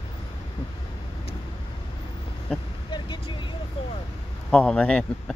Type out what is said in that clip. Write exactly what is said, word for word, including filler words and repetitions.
Gotta get you a uniform. Oh man.